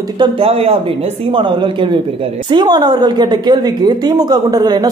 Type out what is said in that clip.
திட்டம் தேவையா அப்படின்னு சீமான் அவர்கள் கேள்வி எழுப்பியிருக்காரு. சீமான் அவர்கள் கேட்ட கேள்விக்கு திமுக குண்டர்கள் என்ன